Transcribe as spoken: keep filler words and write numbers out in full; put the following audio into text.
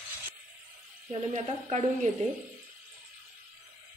याला मी आता काढून घेते.